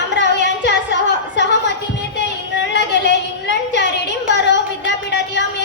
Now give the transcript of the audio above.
रामराव यांच्या सहमतीने ते इंग्लंडला गेले. इंग्लंडच्या एडिनबरो विद्यापीठात एम.